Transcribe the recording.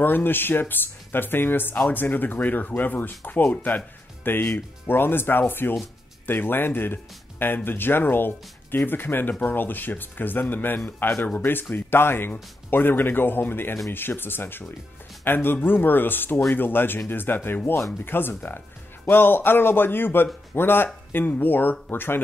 Burn the ships, that famous Alexander the Great or whoever's quote that they were on this battlefield, they landed, and the general gave the command to burn all the ships because then the men either were basically dying or they were going to go home in the enemy's ships essentially. And the rumor, the story, the legend is that they won because of that. Well, I don't know about you, but we're not in war. We're trying to